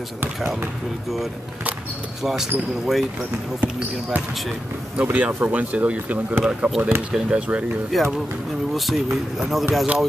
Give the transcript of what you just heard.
I thought Kyle looked really good. And he's lost a little bit of weight, but hopefully we can get him back in shape. Nobody out for Wednesday, though. You're feeling good about a couple of days getting guys ready? Or? Yeah, we'll see. I know the guys always.